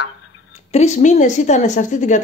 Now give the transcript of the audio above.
3 μήνες ήταν σε αυτή την